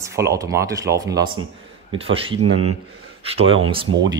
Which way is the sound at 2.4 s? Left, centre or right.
Right.